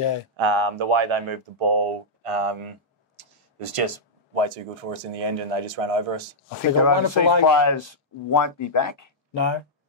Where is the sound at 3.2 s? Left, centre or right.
Right.